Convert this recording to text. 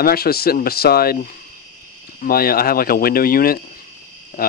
I'm actually sitting beside my, I have like a window unit.